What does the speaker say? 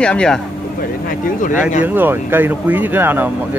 Em nhỉ? Cũng phải đến 2 tiếng rồi đấy. 2 tiếng rồi. Cây nó quý như thế nào nào mọi người.